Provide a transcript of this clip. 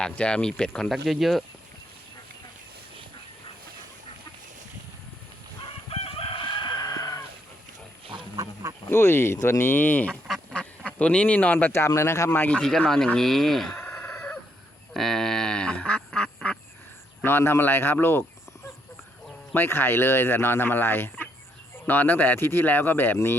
ากจะมีเป็ดคอนดักเยอะๆ อุ้ย ตัวนี้ นี่นอนประจำเลยนะครับ มากี่ทีก็นอนอย่างนี้ นอนทำอะไรครับลูก ไม่ไข่เลยแต่นอนทำอะไร นอนตั้งแต่อาทิตย์ที่แล้วก็แบบนี้